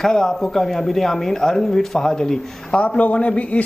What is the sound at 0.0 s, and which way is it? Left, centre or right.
A man's voice, centre.